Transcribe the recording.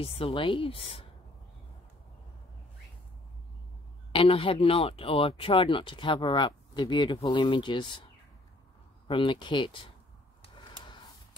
The leaves, and I have not, or I've tried not to cover up the beautiful images from the kit.